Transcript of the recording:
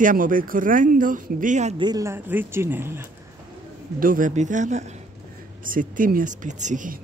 Stiamo percorrendo via della Reginella, dove abitava Settimia Spizzichino.